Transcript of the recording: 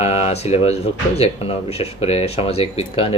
সিলেবাসভুক্ত যে কোনো, বিশেষ করে সামাজিক বিজ্ঞান।